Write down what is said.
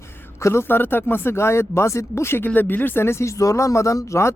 Kılıfları takması gayet basit. Bu şekilde bilirseniz hiç zorlanmadan rahat.